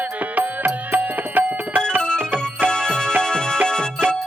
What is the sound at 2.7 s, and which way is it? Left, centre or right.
Music, centre.